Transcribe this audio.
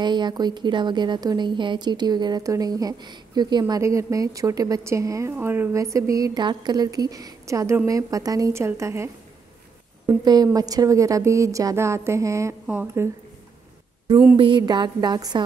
या कोई कीड़ा वगैरह तो नहीं है, चींटी वगैरह तो नहीं है, क्योंकि हमारे घर में छोटे बच्चे हैं और वैसे भी डार्क कलर की चादरों में पता नहीं चलता है, उन पे मच्छर वगैरह भी ज़्यादा आते हैं और रूम भी डार्क डार्क सा।